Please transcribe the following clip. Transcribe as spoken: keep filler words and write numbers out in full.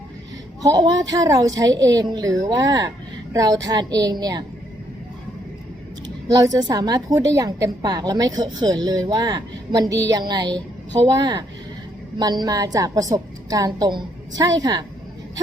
เพราะว่าถ้าเราใช้เองหรือว่าเราทานเองเนี่ย เราจะสามารถพูดได้อย่างเต็มปากและไม่เคอะเขินเลยว่ามันดียังไง เพราะว่า มันมาจากประสบการณ์ตรง ใช่ค่ะ